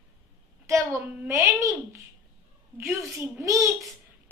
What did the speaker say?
There were many juicy meats,